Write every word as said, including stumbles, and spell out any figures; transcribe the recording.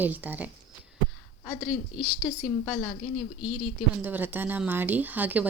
ಹೇಳ್ತಾರೆ. ಅದರಿಂದ ಇಷ್ಟು ಸಿಂಪಲ್ಲಾಗಿ ನೀವು ಈ ರೀತಿ ಒಂದು ವ್ರತನ ಮಾಡಿ ಹಾಗೆ.